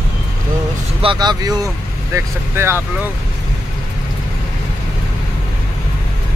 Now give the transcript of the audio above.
तो सुबह का व्यू देख सकते हैं आप लोग।